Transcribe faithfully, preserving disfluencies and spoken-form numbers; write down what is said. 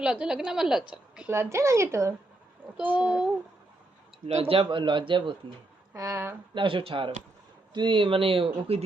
লজ্জা লাগে না? আমার লজ্জা। লজ্জা লাগে তো। তো লজ্জা লজ্জাবতী। হ্যাঁ। না, সব ছাড়, তুই মানে ওকে।